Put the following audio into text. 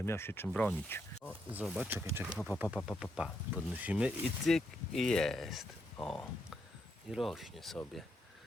Miał się czym bronić. O, zobacz, czekaj, czekaj, pa, pa, pa, pa, pa, pa, pa. Podnosimy i cyk, i jest. O, i rośnie sobie.